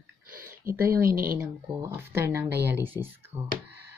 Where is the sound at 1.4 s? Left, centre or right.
Centre.